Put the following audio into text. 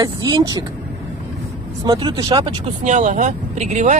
Магазинчик. Смотрю, ты шапочку снял, ага. Пригреваешь?